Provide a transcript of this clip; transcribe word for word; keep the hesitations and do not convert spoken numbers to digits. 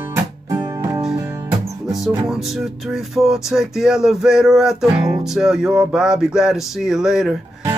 Well, it's a one, two, three, four, take the elevator at the hotel. You're I'll be glad to see you later.